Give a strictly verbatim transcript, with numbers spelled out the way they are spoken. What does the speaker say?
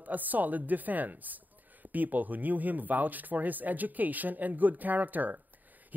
A solid defense. People who knew him vouched for his education and good character.